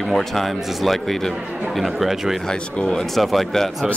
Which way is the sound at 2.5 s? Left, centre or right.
Centre.